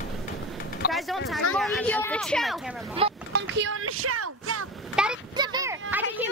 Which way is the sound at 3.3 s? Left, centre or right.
Right.